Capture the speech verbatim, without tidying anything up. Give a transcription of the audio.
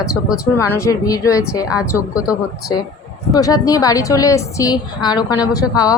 প্রচুর মানুষের ভিড় রয়েছে আর যজ্ঞ তো হচ্ছে। প্রসাদ নিয়ে বাড়ি চলে এসেছি, আর ওখানে বসে খাওয়া।